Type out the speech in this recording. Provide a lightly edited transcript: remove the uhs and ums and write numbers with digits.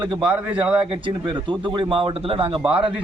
பாரதிய ஜனதா கட்சின்னு பேரு. தூத்துக்குடி மாவட்டத்தில் நாங்கள் பாரதிய